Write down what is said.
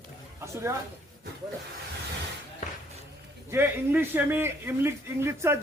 असू द्या. जे इंग्लिश सेमी इंग्लिशचा.